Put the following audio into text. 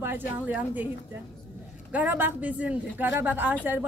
Azərbaycanlıyam deyib də. Qarabağ bizimdir. Qarabağ Azərbaycan.